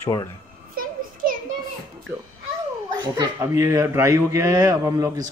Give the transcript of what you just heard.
छोड़ रहे हैं। सब इसके अंदर है। ओके, अब ये ड्राई हो गया है। अब हम लोग इस